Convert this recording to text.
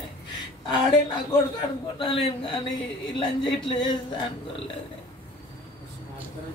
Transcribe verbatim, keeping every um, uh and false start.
ఆడే నా కొడుకు అనుకున్నా నేను, కానీ ఇలా ఇట్లా చేస్తా అనుకోలేదు.